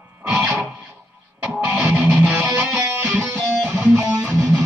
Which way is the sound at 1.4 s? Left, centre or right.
Right.